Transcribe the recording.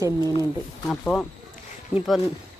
ചെമ്മീനുണ്ട്. അപ്പോൾ ഇനിയിപ്പോൾ.